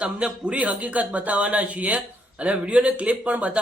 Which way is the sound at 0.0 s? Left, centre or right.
Right.